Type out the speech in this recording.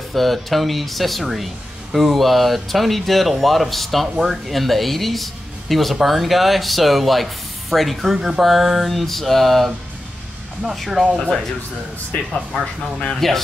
Tony Cecere, who Tony did a lot of stunt work in the 80s. He was a burn guy, so like Freddy Krueger burns. I'm not sure at all what. He was the Stay Puft Marshmallow Man. Yes.